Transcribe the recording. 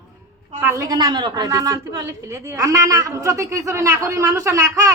তার লেগে নামের ওপরে দিছি। না আনতে পারলে ফেলে দিয়ে। আর না না, যদি খিচুড়ি না করি মানুষ না খায়।